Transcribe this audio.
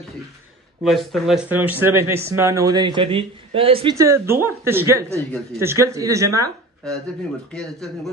الله يستر الله يستر. واش السلامة ما يسمى انه ثاني تادي سميت الدوار تشقلت. تشقلت إلى جماعة تلفين قلت قيادة تلفين.